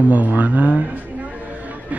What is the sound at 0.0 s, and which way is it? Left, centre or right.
Speech, right.